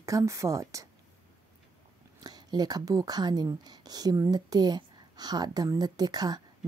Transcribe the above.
Comfort. Lehkhabu khanin hlimna te, hahdamna te kha.